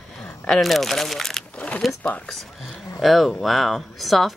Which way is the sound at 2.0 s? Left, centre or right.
Left.